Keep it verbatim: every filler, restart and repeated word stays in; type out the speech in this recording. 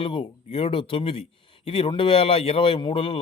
ఏడు తొమ్మిది. ఇది రెండు వేల ఇరవై మూడులో.